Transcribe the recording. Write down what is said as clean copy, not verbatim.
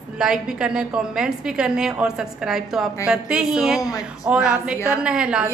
Like भी करना है, कमेंट्स भी करने हैं और सब्सक्राइब तो आप करते ही हैं और आपने करना है।